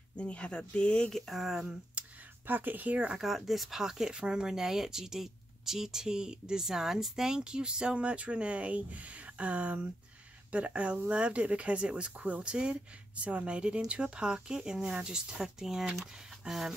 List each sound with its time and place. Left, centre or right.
0.2 s speech: centre
1.1 s speech: centre
2.0 s a sound: centre
2.4 s speech: right
3.2 s speech: centre